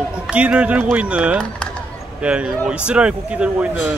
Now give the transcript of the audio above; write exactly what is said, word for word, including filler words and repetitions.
국기를 들고 있는, 예, 뭐 이스라엘 국기 들고 있는.